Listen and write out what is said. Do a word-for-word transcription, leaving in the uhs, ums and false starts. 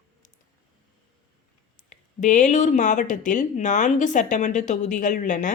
வேலூர் மாவட்டத்தில் நான்கு சட்டமன்ற தொகுதிகள் உள்ளன.